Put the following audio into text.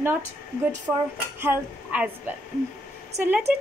Not good for health as well. So let it